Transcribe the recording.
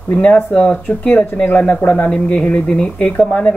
ವಿನ್ಯಾಸ, ಚುಕ್ಕಿ ರಚನೆಗಳನ್ನು ಕೂಡ ನಾನು ನಿಮಗೆ ಹೇಳಿದ್ದೀನಿ. ಏಕಮಾನ.